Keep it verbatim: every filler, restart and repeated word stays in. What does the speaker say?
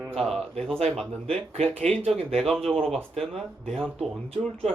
내 서사에 맞는데 그냥 개인적인 내 감정으로 봤을 때는 내한 또 언제 올 줄.